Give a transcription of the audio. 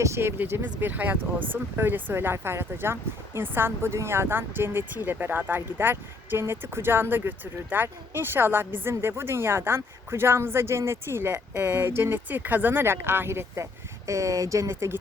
Yaşayabileceğimiz bir hayat olsun. Öyle söyler Ferhat Hocam. İnsan bu dünyadan cennetiyle beraber gider. Cenneti kucağında götürür der. İnşallah bizim de bu dünyadan kucağımıza cennetiyle, cenneti kazanarak ahirette cennete.